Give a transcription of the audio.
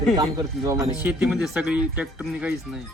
काम करतील जोमाने. शेतीमध्ये सगळी ट्रॅक्टरनी काहीच नाही.